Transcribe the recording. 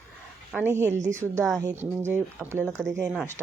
आणि हेल्दीसुद्धा आहेत. म्हणजे आपल्याला कधी काही नाश्ता.